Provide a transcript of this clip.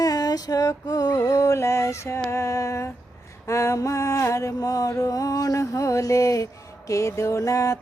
সকল আশা। আমার মরণ হলে কেঁদো না।